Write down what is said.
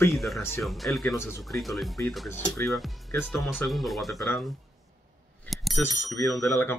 Video reacción. El que no se ha suscrito, le invito a que se suscriba, que se toma un segundo, lo va a estar esperando. Se suscribieron, denle a la campanita.